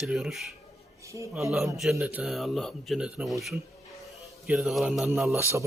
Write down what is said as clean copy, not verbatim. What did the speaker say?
Diliyoruz. Allah'ım cennetine koysun. Geride kalanların Allah sabır.